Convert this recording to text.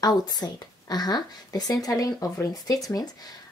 outside. The center line of reinstatement.